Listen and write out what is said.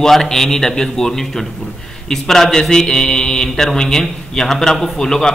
GORNEWS Gore news 24। इस पर आप जैसे ही एंटर होंगे, यहाँ पर आपको फॉलो का।